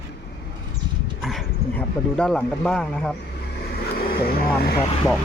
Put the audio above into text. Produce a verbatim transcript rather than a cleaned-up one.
อ่ะนี่ครับมาดูด้านหลังกันบ้างนะครับ สวยงามนะครับเบาะ